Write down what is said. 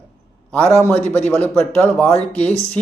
ஆறாம் அதிபதி வலுப்பெற்றால் வாழ்க்கையை.